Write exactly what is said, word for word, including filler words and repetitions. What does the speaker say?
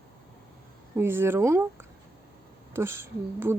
візерунок. Тож буду.